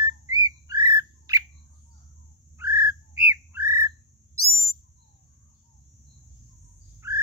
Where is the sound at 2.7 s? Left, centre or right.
Left.